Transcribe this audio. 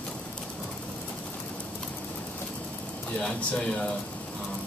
Yeah, I'd say.